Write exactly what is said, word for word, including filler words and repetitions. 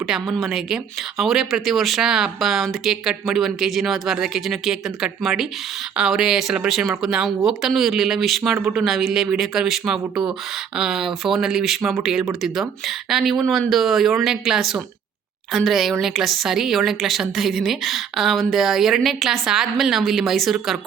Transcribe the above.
ಅಮ್ಮನ ಮನೆಗೆ. ಅವರೇ ಪ್ರತಿ ವರ್ಷ ಅಪ್ಪ ಒಂದು ಕೇಕ್ ಕಟ್ ಮಾಡಿ ಒಂದು ಕೆ ಜಿನೋ ಅಥವಾ ಅರ್ಧ ಕೆ ಜಿನೋ ಕೇಕ್ ತಂದು ಕಟ್ ಮಾಡಿ ಅವರೇ ಸೆಲೆಬ್ರೇಷನ್ ಮಾಡ್ಕೊಂಡು, ನಾವು ಹೋಗ್ತಾನೂ ಇರಲಿಲ್ಲ. ವಿಶ್ ಮಾಡಿಬಿಟ್ಟು ನಾವು ಇಲ್ಲೇ video call wish ಮಾಡಿಬಿಟ್ಟು, ಫೋನಲ್ಲಿ ವಿಶ್ ಮಾಡಿಬಿಟ್ಟು ಹೇಳ್ಬಿಡ್ತಿದ್ದೋ. ನಾನು ಇವನು ಒಂದು ಏಳನೇ ಕ್ಲಾಸು, ಅಂದರೆ ಏಳನೇ ಕ್ಲಾಸ್, ಸಾರಿ, ಏಳನೇ ಕ್ಲಾಸ್ ಅಂತ ಇದ್ದೀನಿ, ಒಂದು ಎರಡನೇ ಕ್ಲಾಸ್ ಆದಮೇಲೆ ನಾವು ಇಲ್ಲಿ ಮೈಸೂರಿಗೆ ಕರ್ಕೊಂಡು.